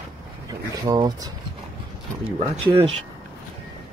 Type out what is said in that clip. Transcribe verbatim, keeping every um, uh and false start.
Got your cart. Got your ratchet.